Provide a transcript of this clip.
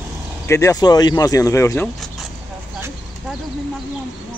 Cadê a sua irmãzinha? Não veio hoje não? Tá dormindo mais uma.